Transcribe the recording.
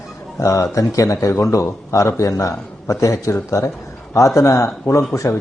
ತನಿಖೆಯನ್ನು ಕೈಗೊಂಡು ಆರೋಪಿಯನ್ನು ಪತ್ತೆ ಹಚ್ಚಿರುತ್ತಾರೆ. ಆತನ ಕೂಲಂಕುಷ.